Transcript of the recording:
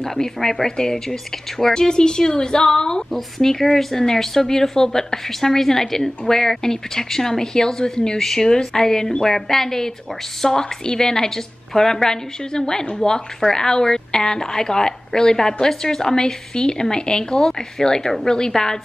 Got me for my birthday, they're Juicy Couture. Juicy shoes on. Little sneakers, and they're so beautiful, but for some reason I didn't wear any protection on my heels with new shoes. I didn't wear band-aids or socks even. I just put on brand new shoes and went and walked for hours, and I got really bad blisters on my feet and my ankle. I feel like they're really bad.